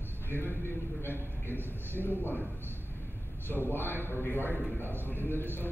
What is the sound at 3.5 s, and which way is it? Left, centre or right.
A man's voice, left.